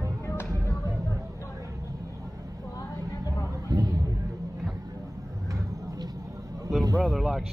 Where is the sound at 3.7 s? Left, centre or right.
Right.